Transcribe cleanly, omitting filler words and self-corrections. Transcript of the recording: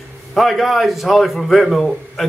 Hi guys, it's Harley from Vape Mill.